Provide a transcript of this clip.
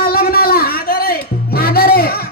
लग्नाला. नादर आहे. नादर आहे.